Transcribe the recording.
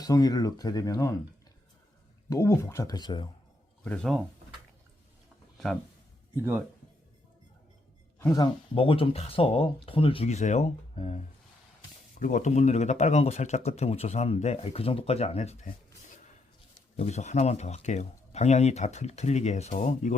송이를 넣게 되면은 너무 복잡했어요. 그래서 자, 이거 항상 먹을 좀 타서 톤을 죽이세요. 예. 그리고 어떤 분들은 여기다 빨간 거 살짝 끝에 묻혀서 하는데, 아니, 그 정도까지 안 해도 돼. 여기서 하나만 더 할게요. 방향이 다 틀리게 해서. 이거.